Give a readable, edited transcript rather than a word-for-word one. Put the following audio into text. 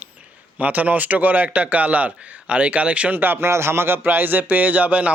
মাথা নষ্ট করা একটা কালার। আর এই কালেকশনটা আপনারা ধামাকা প্রাইসে পেয়ে যাবেন।